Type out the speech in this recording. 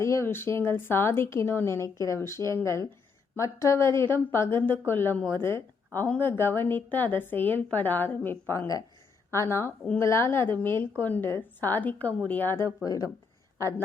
நிறைய விஷயங்கள் சாதிக்கணும்னு நினைக்கிற விஷயங்கள் மற்றவரிடம் பகிர்ந்து கொள்ளும் போது அவங்க கவனித்து அதை செயல்பட ஆரம்பிப்பாங்க. ஆனால் உங்களால் அது மேற்கொண்டு சாதிக்க முடியாத போயிடும்.